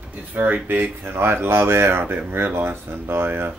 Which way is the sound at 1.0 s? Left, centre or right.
Right.